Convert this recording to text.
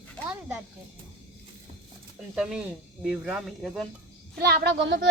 ઓમ દાંત છે. અને તમે બેવરા મેલ્યો તો ને? એટલે આપણા ગામમાં પેલો.